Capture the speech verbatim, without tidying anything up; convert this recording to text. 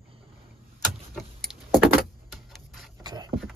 Okay.